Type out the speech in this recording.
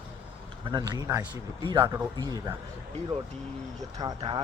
မနက်၄နာရီရှိပြီ။အေးတာတော်တော်အေးတယ်ဗျ။အေးတော့ဒီရထားဒါ။